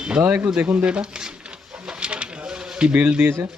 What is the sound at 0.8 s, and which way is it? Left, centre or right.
Speech, right.